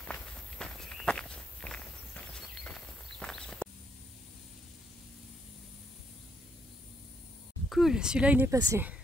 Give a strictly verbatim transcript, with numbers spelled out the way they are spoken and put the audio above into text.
Cool, celui-là il est passé.